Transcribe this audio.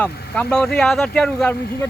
কামলা হচ্ছে 1000 টাকা রোজগার মেশিনে।